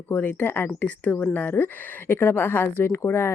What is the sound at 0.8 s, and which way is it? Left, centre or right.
Speech, left.